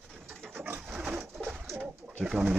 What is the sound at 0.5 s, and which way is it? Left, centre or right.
Pigeon, right.